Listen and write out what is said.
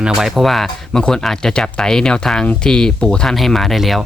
เอาไว้เพราะว่าบางคนอาจจะจับไตแนวทางที่ปู่ท่านให้มาได้แล้ว